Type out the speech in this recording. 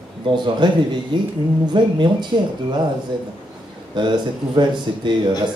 Dans un rêve éveillé, une nouvelle, mais entière, de A à Z. Cette nouvelle, c'était la